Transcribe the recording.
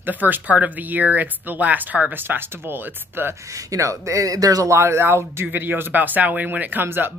The first part of the year. It's the last harvest festival. It's the, you know, there's a lot of, I'll do videos about Samhain when it comes up.